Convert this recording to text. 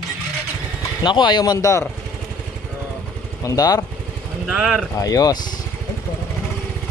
Naku, ayaw mandar. Mandar? Mandar. Ayos.